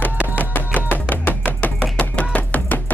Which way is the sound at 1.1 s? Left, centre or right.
Left.